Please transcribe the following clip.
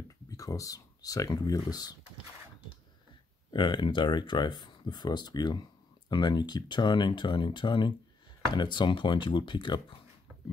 Because second wheel is in direct drive, the first wheel. And then you keep turning, turning, turning, and at some point you will pick up.